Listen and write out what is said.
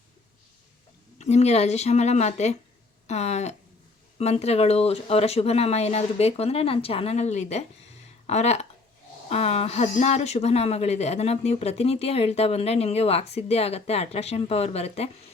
ನಿಮಗೆ ರಾಜಶ್ಯಾಮಲ ಮಾತೆ ಮಂತ್ರಗಳು, ಅವರ ಶುಭನಾಮ ಏನಾದರೂ ಬೇಕು ಅಂದರೆ ನನ್ನ ಚಾನಲಲ್ಲಿದೆ. ಅವರ 16 ಶುಭನಾಮಗಳಿದೆ. ಅದನ್ನು ನೀವು ಪ್ರತಿನಿತ್ಯ ಹೇಳ್ತಾ ಬಂದರೆ ನಿಮಗೆ ವಾಕ್ಸಿದ್ಧಿ ಆಗುತ್ತೆ, ಅಟ್ರಾಕ್ಷನ್ ಪವರ್ ಬರುತ್ತೆ.